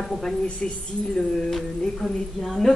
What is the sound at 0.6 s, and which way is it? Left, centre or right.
Speech, left.